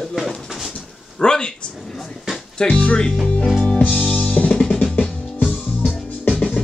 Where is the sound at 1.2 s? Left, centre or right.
Centre.